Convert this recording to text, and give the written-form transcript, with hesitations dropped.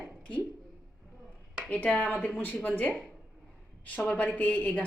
কি? এটা আমাদের মুন্সিগঞ্জে সবার বাড়িতে এই গাছ।